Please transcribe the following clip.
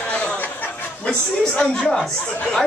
Which seems unjust. I